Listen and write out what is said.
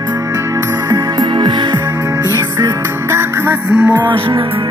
Если так возможно.